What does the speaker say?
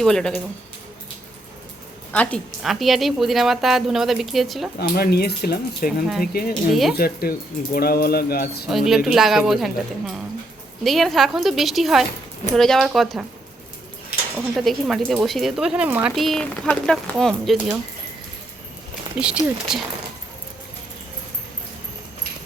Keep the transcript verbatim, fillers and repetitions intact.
বলে ওটাকে? আটি আটি আটি পুদিনা পাতা ধনে পাতা বিক্রি হচ্ছিল। আমরা নিয়ে এসেছিলাম সেখান হ্যাঁ, দিয়ে? থেকে দু চারটে গোড়াওয়ালা গাছ ওইগুলো একটু লাগাবো ওখানটাতে। হুম, দেখি আর সারাক্ষণ তো বৃষ্টি হয়, ধরে যাওয়ার কথা। ওখানটা দেখি মাটিতে বসিয়ে দিয়ে, তবে এখানে মাটির ভাগটা কম যদিও। বৃষ্টি হচ্ছে।